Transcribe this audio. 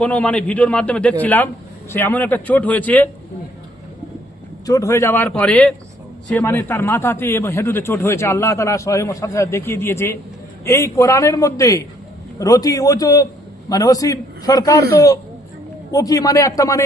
কোনো মানে ভিডিওর মাধ্যমে দেখছিলাম, সে এমন একটা চোট হয়েছে, চোট হয়ে যাওয়ার পরে সে মানে তার মাথাতে এবং হেঁটুতে চোট হয়েছে। আল্লাহ তাআলা স্বয়ং সাথে সাথে দেখিয়ে দিয়েছে। এই কোরআনের মধ্যে রতি ও তো মানে ওসি সরকার তো ও কি মানে একটা মানে।